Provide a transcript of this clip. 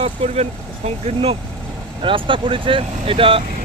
করবেন, সংকীর্ণ রাস্তা করেছে এটা।